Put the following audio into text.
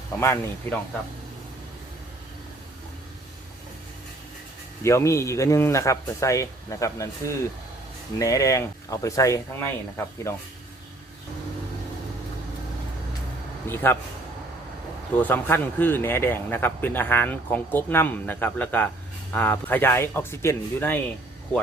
ประมาณนี้พี่น้องครับ เดี๋ยวมีอีกอันนึงนะครับไปใส่นะครับ นั่นคือ แหนแดงเอาไปใส่ข้างในนะครับ พี่น้อง นี่ครับ ตัวสำคัญคือแหนแดงนะครับ เป็นอาหารของกบน้ำนะครับ แล้วก็ ขยายออกซิเจนอยู่ในขวด